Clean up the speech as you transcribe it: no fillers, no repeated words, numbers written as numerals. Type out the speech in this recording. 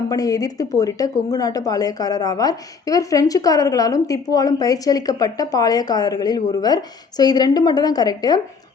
கம்பெனியை எதிர்த்து போரிட்ட கொங்கு நாட்டு பாளையக்காரர் ஆவார். இவர் பிரெஞ்சுக்காரர்களாலும் திப்புவாலும் பயிற்சி அளிக்கப்பட்ட பாளையக்காரர்களில் ஒருவர். ஸோ இது ரெண்டு மட்டும் தான் கரெக்டு.